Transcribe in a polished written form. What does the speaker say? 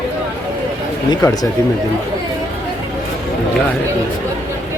નીકળશે ધીમે ધીમે. એટલે.